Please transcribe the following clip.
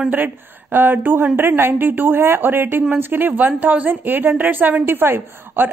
292 है और 18 मंथ्स के लिए 1875 और।